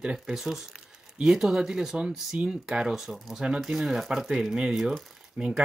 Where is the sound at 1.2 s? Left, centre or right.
Centre.